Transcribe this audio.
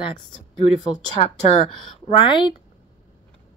Next beautiful chapter, right?